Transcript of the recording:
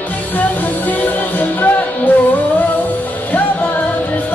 Whoa, your love is.